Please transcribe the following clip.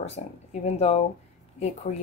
Person, even though it creates.